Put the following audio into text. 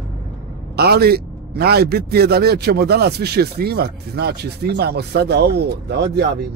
Ali najbitnije je da nećemo danas više snimati. Znači, snimamo sada ovo da odjavimo.